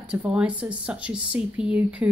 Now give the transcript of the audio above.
Devices such as CPU